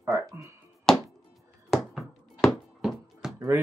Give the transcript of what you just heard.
All right. You ready?